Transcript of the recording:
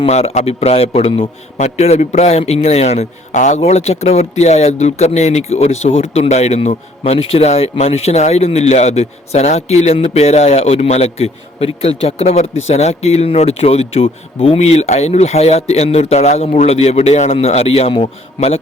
അഭിപ്രായപ്പെടുന്നു. മറ്റൊരഭിപ്രായം ഇങ്ങനെയാണ്. ആഗോള ചക്രവർത്തിയായ ദുൽഖർനൈനിക്ക് ഒരു സുഹൃത്തുണ്ടായിരുന്നു. മനുഷ്യനായിരുന്നില്ല അത്. സനാക്കീൽ എന്ന് പേരായ ഒരു മലക്ക്. ഒരിക്കൽ ചക്രവർത്തി സനാക്കീലിനോട് ചോദിച്ചു, ഭൂമിയിൽ ഐനുൽ ഹയാത്ത് എന്നൊരു തടാകമുള്ളത് എവിടെയാണെന്ന് അറിയാമോ?